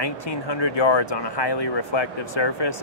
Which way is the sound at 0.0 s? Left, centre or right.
Left.